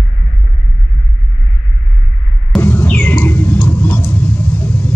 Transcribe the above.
(no speech)